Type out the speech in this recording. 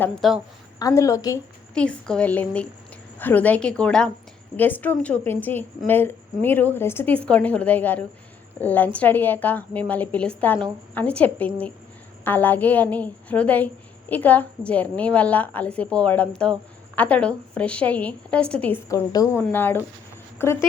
తో అందులోకి తీసుకువెళ్ళింది. హృదయ్కి కూడా గెస్ట్ రూమ్ చూపించి, మీరు రెస్ట్ తీసుకోండి హృదయ్ గారు, లంచ్ రెడీ అయ్యాక మిమ్మల్ని పిలుస్తాను అని చెప్పింది. అలాగే అని హృదయ్ ఇక జర్నీ వల్ల అలసిపోవడంతో అతడు ఫ్రెష్ అయ్యి రెస్ట్ తీసుకుంటూ ఉన్నాడు. కృతి.